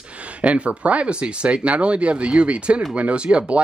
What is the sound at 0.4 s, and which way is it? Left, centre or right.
Speech, right.